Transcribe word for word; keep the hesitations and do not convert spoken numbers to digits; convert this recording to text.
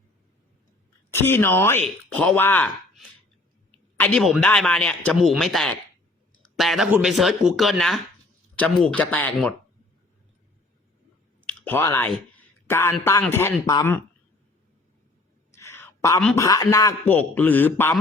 ที่น้อย เพราะว่า ไอ้ที่ผมได้มาเนี่ย จมูกไม่แตก แต่ถ้าคุณไป search Google นะ จมูกจะแตกหมด เพราะอะไร การตั้งแท่นปั๊ม ปั๊มพระนาคปกหรือปั๊ม